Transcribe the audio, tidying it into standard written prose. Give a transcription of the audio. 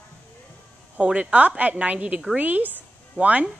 Hold it up at 90 degrees. 1,